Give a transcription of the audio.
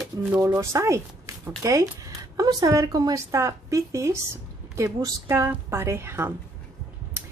No los hay, ¿ok? Vamos a ver cómo está Piscis, que busca pareja.